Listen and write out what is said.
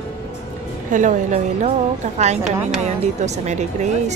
Hello, hello, hello. Kakain kami ngayon dito sa Mary Grace.